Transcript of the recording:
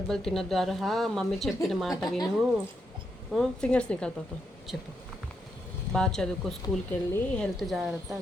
దెబ్బలు తినద్దు అర్హా, మమ్మీ చెప్పిన మాట విను. ఫింగర్స్ నికాల్ పాప, చెప్పు. బాగా చదువుకో, స్కూల్కి వెళ్ళి హెల్త్ జాగ్రత్త.